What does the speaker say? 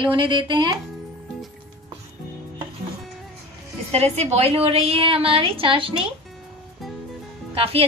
होने देते हैं। इस तरह से बॉईल हो रही है हमारी चाशनी, काफी।